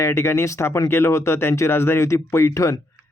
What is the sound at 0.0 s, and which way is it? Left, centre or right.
Speech, left.